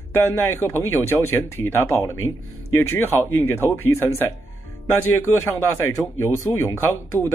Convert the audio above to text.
但奈何朋友交钱替他报了名，也只好硬着头皮参赛。那届歌唱大赛中有苏永康、杜。